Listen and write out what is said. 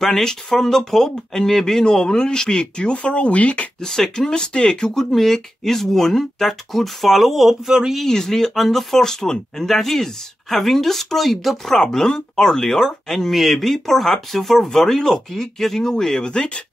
banished from the pub and maybe no one will speak to you for a week. The second mistake you could make is one that could follow up very easily on the first one, and that is having described the problem earlier and maybe perhaps if we're very lucky getting away with it.